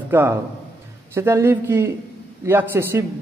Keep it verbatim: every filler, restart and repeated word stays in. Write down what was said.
Adhkar. C'est un livre qui est accessible.